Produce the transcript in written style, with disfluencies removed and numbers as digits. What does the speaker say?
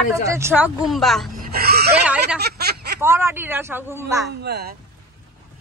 चाहिँ छ गुम्बा, ए होइन, परनिर छ गुम्बा।